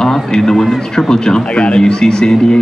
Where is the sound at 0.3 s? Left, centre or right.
Centre.